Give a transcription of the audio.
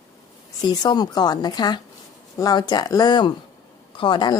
สีส้มก่อนนะคะ เราจะเริ่ม คอด้าน